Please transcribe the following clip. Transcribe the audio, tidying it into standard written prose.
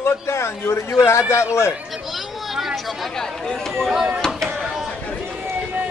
Look down. You would have had that lick. The blue one.